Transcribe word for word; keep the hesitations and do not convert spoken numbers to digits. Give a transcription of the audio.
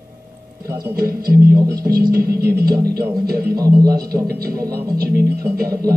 Cosmo Grant and Timmy, all his wishes gimme gimme. Johnny Darwin, Debbie Mama, Liza talking to a llama. Jimmy Neutron got a black.